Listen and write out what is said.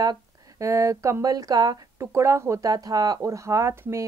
कंबल का टुकड़ा होता था और हाथ में।